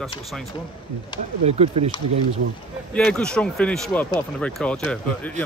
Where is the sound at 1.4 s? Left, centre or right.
Right.